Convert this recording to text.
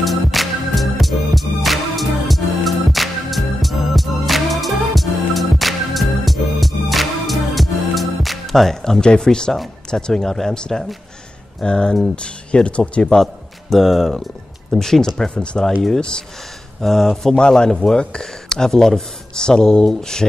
Hi, I'm Jay Freestyle, tattooing out of Amsterdam, and here to talk to you about the machines of preference that I use. For my line of work, I have a lot of subtle shapes.